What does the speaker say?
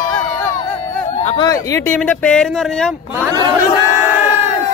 അപ്പൊ ഈ ടീമിന്റെ പേരെന്ന് പറഞ്ഞു കഴിഞ്ഞാൽ.